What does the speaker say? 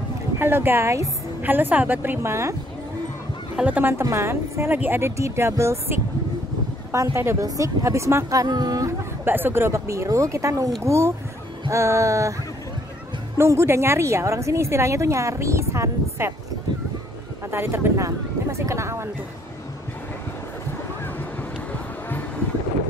Halo guys, halo sahabat Prima, halo teman-teman. Saya lagi ada di Double Six, Pantai Double Six. Habis makan bakso gerobak biru, kita nunggu dan nyari ya. Orang sini istilahnya tuh nyari sunset, matahari terbenam. Ini masih kena awan tuh.